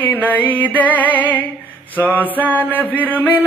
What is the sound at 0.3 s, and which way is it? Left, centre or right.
Music, left.